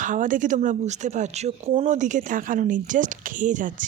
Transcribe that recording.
খাওয়া দেখে তোমরা বুঝতে পারছো কোনো দিকে তাকানো নেই, জাস্ট খেয়ে যাচ্ছি।